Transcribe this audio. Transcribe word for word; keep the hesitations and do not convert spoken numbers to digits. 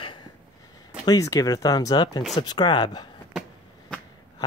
Please give it a thumbs up and subscribe.